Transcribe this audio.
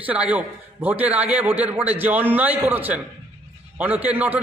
আগেও, ভোটের আগে ভোটের পরে যে অন্যায় করেছেন, অনেকের।